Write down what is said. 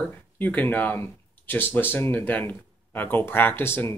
You can just listen and then go practice and